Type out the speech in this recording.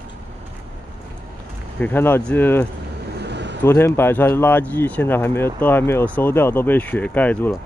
可以看到这昨天摆出来的垃圾，现在都还没有收掉，都被雪盖住了。